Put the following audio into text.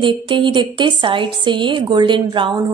देखते ही देखते साइड से ये गोल्डन ब्राउन।